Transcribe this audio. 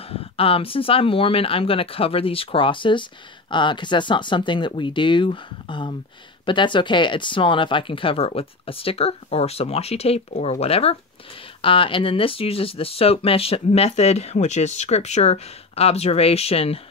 Since I'm Mormon, I'm going to cover these crosses because that's not something that we do. But that's okay. It's small enough I can cover it with a sticker or some washi tape or whatever. And then this uses the SOAP method, which is scripture, observation,